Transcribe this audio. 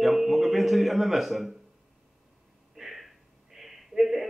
Ja mogę więcej MMS-em. Więcej.